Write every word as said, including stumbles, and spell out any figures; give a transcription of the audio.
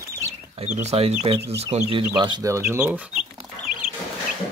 Aí quando eu saí de perto, eu escondia debaixo dela de novo.